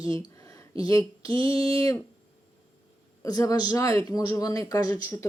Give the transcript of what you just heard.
які заважають, може, вони кажуть, що